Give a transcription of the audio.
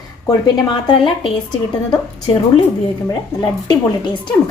കൊഴുപ്പിന്റെ മാത്രമല്ല ടേസ്റ്റ് കിട്ടുന്നതും ചെറുള്ളി ഉപയോഗിക്കുമ്പോൾ നല്ല അടിപൊളി ടേസ്റ്റ് നമുക്ക്.